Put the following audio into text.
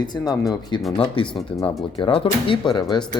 Нам необхідно натиснути на блокіратор і перевести.